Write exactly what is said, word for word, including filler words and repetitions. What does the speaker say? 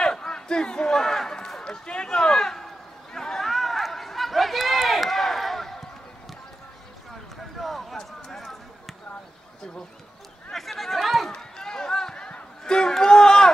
Ty vole! Ještě jednou! Proti! Ty vole! Ty vole!